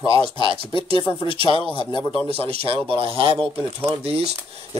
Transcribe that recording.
Prize packs. A bit different for this channel. I've never done this on this channel, but I have opened a ton of these.